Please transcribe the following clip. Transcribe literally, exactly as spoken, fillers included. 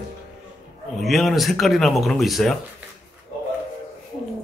어, 유행하는 색깔이나 뭐 그런 거 있어요?